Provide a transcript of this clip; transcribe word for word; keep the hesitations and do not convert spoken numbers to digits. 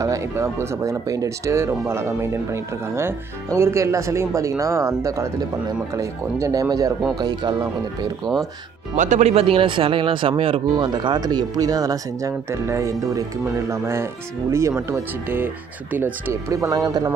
இப்போ தான் புதுசாக பார்த்தீங்கன்னா பெயிண்ட் அடிச்சுட்டு ரொம்ப அழகாக மெயின்டைன் பண்ணிகிட்டு இருக்காங்க. அங்கே இருக்க எல்லா சிலையும் பார்த்தீங்கன்னா அந்த காலத்துலேயே பண்ண மக்களை கொஞ்சம் டேமேஜாக இருக்கும், கை கால்லாம் கொஞ்சம் போயிருக்கும். மற்றபடி பார்த்தீங்கன்னா சிலையெல்லாம் செம்மையாக இருக்கும். அந்த காலத்தில் எப்படி தான் அதெல்லாம் செஞ்சாங்கன்னு தெரில. எந்த ஒரு எக்யூப்மெண்ட் இல்லாமல் உளியை மட்டும் வச்சுட்டு சுற்றியில் வச்சுட்டு எப்படி பண்ணாங்கன்னு தெரியல.